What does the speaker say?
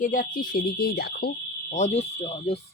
যাচ্ছি সেদিকেই দেখো অজস্র অজস্র।